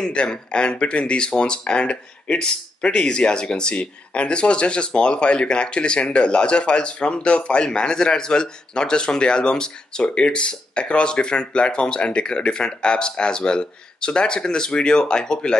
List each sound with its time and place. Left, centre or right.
0.0 s speech: left